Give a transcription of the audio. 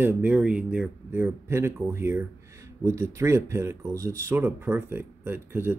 Marrying their pentacle here with the Three of Pentacles, it's sort of perfect, but because